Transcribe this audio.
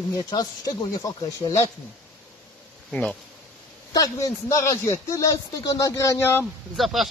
Czas, szczególnie w okresie letnim. No. Tak więc na razie tyle z tego nagrania. Zapraszam.